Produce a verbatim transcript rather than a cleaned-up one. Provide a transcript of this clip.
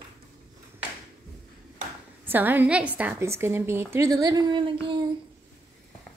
So our next stop is gonna be through the living room again.